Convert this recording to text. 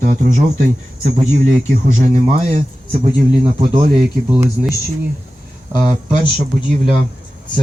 Театру «Жовтень» — це будівлі, яких уже немає, це будівлі на Подолі, які були знищені. Перша будівля — це